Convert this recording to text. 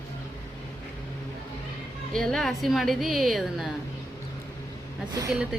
ಎಲ್ಲ ಹಸಿ ಮಾಡಿದಿ ಅದನ್ನು ಹಸಿಕೆಲ್ಲ.